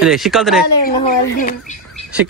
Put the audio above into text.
रे, शिकाल रे।